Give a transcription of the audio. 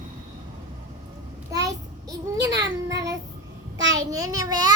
Guys, ഇങ്ങനെ കഴിഞ്ഞ.